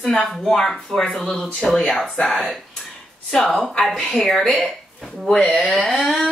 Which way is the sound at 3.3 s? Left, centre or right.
Centre.